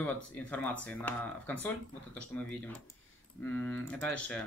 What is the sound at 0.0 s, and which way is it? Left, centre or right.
Speech, centre.